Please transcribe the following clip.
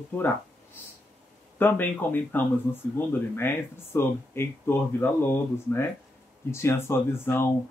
Cultural. Também comentamos no segundo bimestre sobre Heitor Villa-Lobos, né, que tinha sua visão